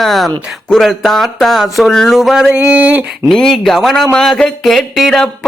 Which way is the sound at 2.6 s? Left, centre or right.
Right.